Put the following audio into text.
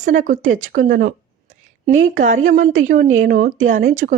తెచ్చుకుందును. నీ కార్యమంతయు నేను ధ్యానించుకు.